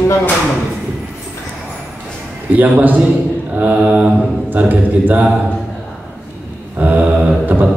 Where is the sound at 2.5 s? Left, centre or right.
Right.